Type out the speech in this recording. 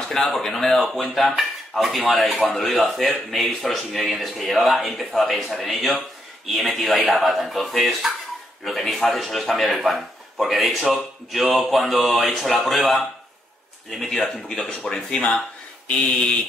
Más que nada porque no me he dado cuenta a última hora y cuando lo he ido a hacer, me he visto los ingredientes que llevaba, he empezado a pensar en ello y he metido ahí la pata. Entonces, lo tenéis fácil, solo es cambiar el pan. Porque de hecho, yo cuando he hecho la prueba, le he metido aquí un poquito de queso por encima y